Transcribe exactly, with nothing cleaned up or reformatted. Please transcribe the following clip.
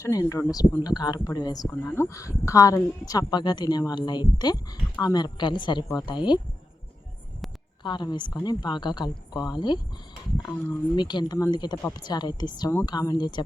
నేను రెండు స్పూన్ల కారపొడి వేసుకున్నాను. కారం చప్పగా తినే వాళ్ళైతే ఆ మిరపకాయలు సరిపోతాయి. కారం వేసుకొని బాగా కలుపుకోవాలి. మీకు ఎంతమందికి అయితే పప్పుచారు అయితే ఇష్టమో కామెంట్ చేసి.